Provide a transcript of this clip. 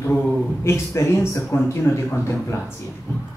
Într-o experiență continuă de contemplație.